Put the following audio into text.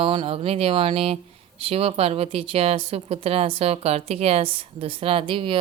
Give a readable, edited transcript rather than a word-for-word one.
अग्निदेवाने शिवपार्वतीच्या सुपुत्रास कार्तिकेयास दुसरा दिव्य.